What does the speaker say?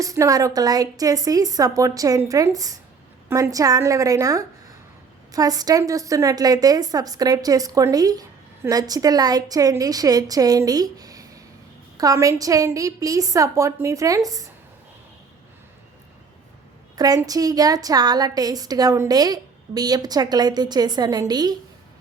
చూస్తున్న వారు ఒక లైక్ చేసి సపోర్ట్ చేయండి ఫ్రెండ్స్. మన ఛానల్ ఎవరైనా ఫస్ట్ టైం చూస్తున్నట్లయితే సబ్స్క్రైబ్ చేసుకోండి. నచ్చితే లైక్ చేయండి, షేర్ చేయండి, కామెంట్ చేయండి. Please support me friends. క్రంచీగా చాలా టేస్ట్గా ఉండే బియ్యపు చెక్కలు అయితే చేశానండి.